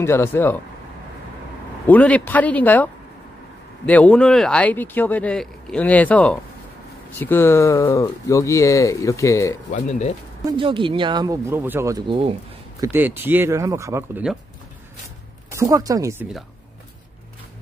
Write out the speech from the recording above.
줄 알았어요. 오늘이 8일인가요? 네, 오늘 IB기업은행에서 지금 여기에 이렇게 왔는데 흔적이 있냐 한번 물어보셔가지고 그때 뒤에를 한번 가봤거든요. 소각장이 있습니다.